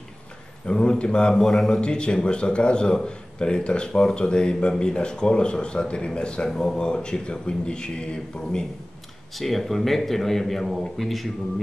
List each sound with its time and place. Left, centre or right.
0.7 s speech: centre
9.3 s speech: centre